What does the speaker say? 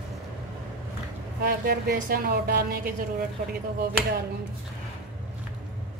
अगर बेसन और डालने की ज़रूरत पड़ी तो वो भी डालूँगी।